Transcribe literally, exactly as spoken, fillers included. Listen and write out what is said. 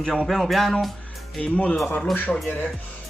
Aggiungiamo piano piano e in modo da farlo sciogliere.